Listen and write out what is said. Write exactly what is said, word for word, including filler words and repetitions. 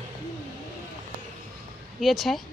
ये अच्छा है.